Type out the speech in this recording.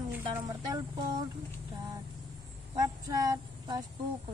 Minta nomor telepon dan website Facebook.